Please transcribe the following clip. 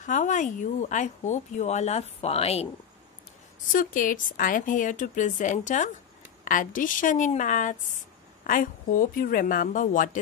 How are you? I hope you all are fine. So kids, I am here to present a addition in maths. I hope you remember what